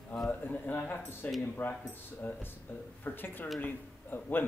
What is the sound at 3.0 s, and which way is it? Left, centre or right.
A man's voice, left.